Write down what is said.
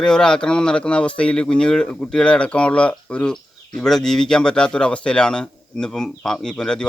ഒരു ആക്രമണം നടക്കുന്ന അവസ്ഥയിൽ കുട്ടികളെ അടക്കമുള്ള ഒരു ഇവിടെ ജീവിക്കാൻ പറ്റാത്തൊരവസ്ഥയിലാണ് ഇന്നിപ്പം ഈ പുനരധിവാസ.